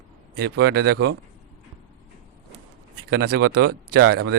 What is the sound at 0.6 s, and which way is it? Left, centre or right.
Speech, right.